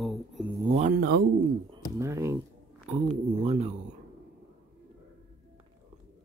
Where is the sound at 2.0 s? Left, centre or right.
Centre.